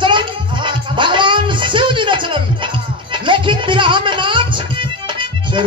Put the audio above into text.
भगवान शिव जी नचलन, लेकिन बिरहा में नाच।